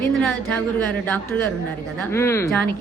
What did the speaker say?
రవీంద్రనాథ్ ఠాగూర్ గారు డాక్టర్ గారు ఉన్నారు కదా, జానకి.